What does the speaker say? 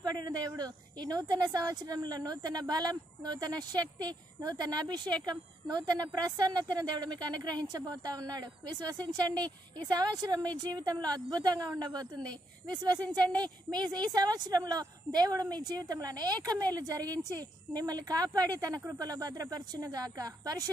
కాపాడిన దేవుడు ఈ నూతన సంవత్సరంలో నూతన బలం, నూతన శక్తి, నూతన అభిషేకం, నూతన ప్రసన్నతను దేవుడు మీకు అనుగ్రహించబోతా ఉన్నాడు. విశ్వసించండి, ఈ సంవత్సరం మీ జీవితంలో అద్భుతంగా ఉండబోతుంది. విశ్వసించండి, మీ ఈ సంవత్సరంలో దేవుడు మీ జీవితంలో అనేక మేలు జరిగించి మిమ్మల్ని కాపాడి తన కృపలో భద్రపరచునుగాక.